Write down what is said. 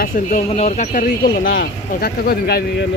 আছেন তো, মানে ওর কাকার ই করলো না, ওর কাকা কদিন গাড়ি নিয়ে গেল।